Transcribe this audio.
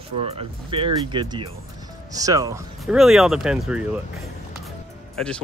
For a very good deal. So it really all depends where you look. I just